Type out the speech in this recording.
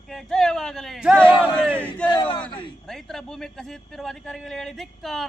ಜಯವಾಗಲಿ, ಜಯವಾಗಲಿ. ರೈತರ ಭೂಮಿ ಕಸಿಯುತ್ತಿರುವ ಅಧಿಕಾರಿಗಳು ಹೇಳಿ ಧಿಕ್ಕಾರ.